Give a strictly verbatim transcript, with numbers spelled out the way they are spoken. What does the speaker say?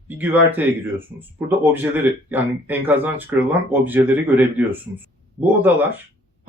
Bir güverteye giriyorsunuz. Burada objeleri, yani enkazdan çıkarılan objeleri görebiliyorsunuz. Bu odalar